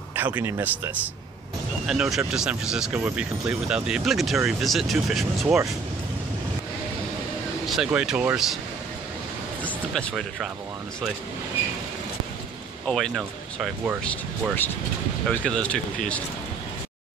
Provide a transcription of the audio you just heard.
How can you miss this? And no trip to San Francisco would be complete without the obligatory visit to Fisherman's Wharf. Segway tours. This is the best way to travel, honestly. Oh wait, no, sorry, worst. I always get those two confused.